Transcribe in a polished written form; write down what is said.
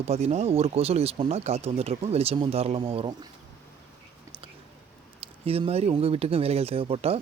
பார்த்தீங்கன்னா ஒரு கொசுவில் யூஸ் பண்ணால் காற்று வந்துட்டுருக்கும், வெளிச்சமும் தாராளமாக வரும். இது மாதிரி உங்கள் வீட்டுக்கும் வேலைகள் தேவைப்பட்டால்.